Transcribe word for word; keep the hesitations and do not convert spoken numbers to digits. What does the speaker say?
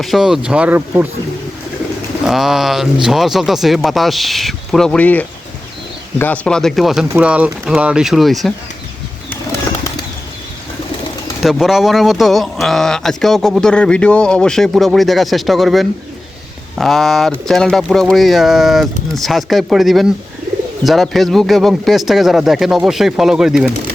অবশ্য ঝড় পড়- আহ, ঝড় চলতেছে, বাতাস পুরোপুরি, গাছপালা দেখতে পাচ্ছেন পুরা লড়াই শুরু হয়েছে। তো বরাবরের মতো আহ, আজকেও কবুতরের ভিডিও অবশ্যই পুরোপুরি দেখার চেষ্টা করবেন, আর চ্যানেলটা পুরোপুরি সাবস্ক্রাইব করে দিবেন। যারা ফেসবুক এবং পেজটাকে যারা দেখেন অবশ্যই ফলো করে দিবেন।